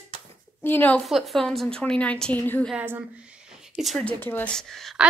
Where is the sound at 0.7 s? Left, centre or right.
Left.